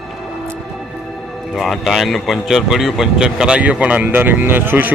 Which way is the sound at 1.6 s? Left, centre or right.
Centre.